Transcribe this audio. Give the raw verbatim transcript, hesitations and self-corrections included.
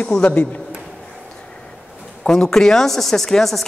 Da Bíblia. Quando crianças, se as crianças